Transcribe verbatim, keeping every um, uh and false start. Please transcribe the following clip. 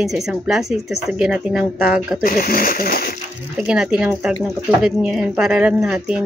Sa isang plastic, tapos lagyan natin ng tag katulad nito. Lagyan natin ng tag ng katulad niyan para alam natin.